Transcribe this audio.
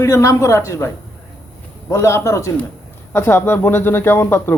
মিডিয়ার নাম করা আর্টিস্ট ভাই, বললে আপনারাও চিনবেন। আচ্ছা, আপনার বোনের জন্য কেমন পাত্র?